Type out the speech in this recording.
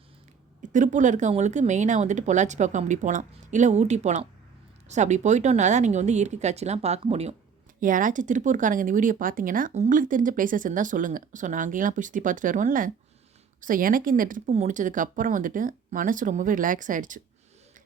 திருப்பூரில் இருக்கவங்களுக்கு மெயினாக வந்துட்டு பொள்ளாச்சி பக்கம் அப்படி போகலாம், இல்லை ஊட்டி போகலாம். ஸோ அப்படி போயிட்டோன்னா தான் நீங்கள் வந்து இயற்கை காட்சிலாம் பார்க்க முடியும். யாராச்சும் திருப்பூர்காரங்க இந்த வீடியோ பார்த்தீங்கன்னா உங்களுக்கு தெரிஞ்ச பிளேசஸ் இருந்தால் சொல்லுங்கள். ஸோ நான் அங்கேயெல்லாம் போய் சுற்றி பார்த்துட்டு வருவோம்ல. ஸோ எனக்கு இந்த ட்ரிப்பு முடிச்சதுக்கப்புறம் வந்துட்டு மனசு ரொம்பவே ரிலாக்ஸ் ஆகிடுச்சு.